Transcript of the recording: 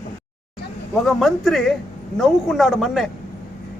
ఒక మంత్రి నవ్వుకున్నాడు మొన్నే.